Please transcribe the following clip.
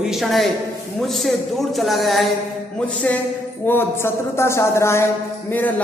भीषण है, मुझसे दूर चला गया है, मुझसे वो शत्रुता साध रहा है, मेरे।